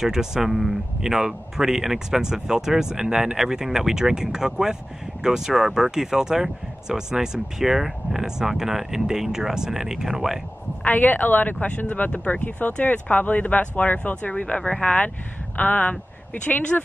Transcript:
Are just some, you know, pretty inexpensive filters, and then everything that we drink and cook with goes through our Berkey filter, so it's nice and pure and it's not gonna endanger us in any kind of way. I get a lot of questions about the Berkey filter. It's probably the best water filter we've ever had. We changed the